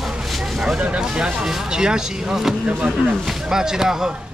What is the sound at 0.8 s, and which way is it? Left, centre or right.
Speech, right.